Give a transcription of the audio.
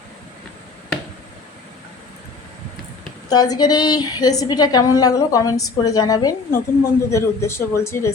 তো আজকের এই রেসিপিটা কেমন লাগলো কমেন্টস করে জানাবেন। নতুন বন্ধুদের উদ্দেশ্যে বলছি,